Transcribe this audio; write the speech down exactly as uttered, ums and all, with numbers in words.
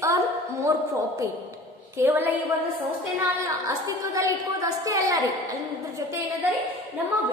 Earn more profit. ಕೇವಲ ಈ ಒಂದು ಸಂಸ್ಥೆನ ಅಸ್ತಿತ್ವದಲ್ಲಿ ಇಟ್ಕೊಳ್ಳೋದು ಅಷ್ಟೇ ಅಲ್ಲ ರೀ, ಅದ್ರ ಜೊತೆ ಏನದ ರೀ, ನಮ್ಮ.